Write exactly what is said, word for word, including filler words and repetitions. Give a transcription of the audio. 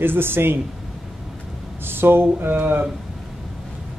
Is the same. So uh,